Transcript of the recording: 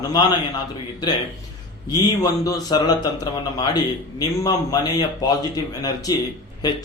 ಅನುಮಾನ ಏನಾದರೂ ಇದ್ರೆ ಈ ಒಂದು ಸರಳ ತಂತ್ರವನ್ನು ಮಾಡಿ ನಿಮ್ಮ ಮನೆಯ ಪಾಸಿಟಿವ್ ಎನರ್ಜಿ.